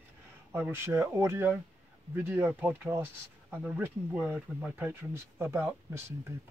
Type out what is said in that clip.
I will share audio, video podcasts and the written word with my patrons about missing people.